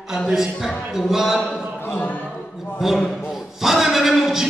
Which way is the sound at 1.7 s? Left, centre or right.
Left.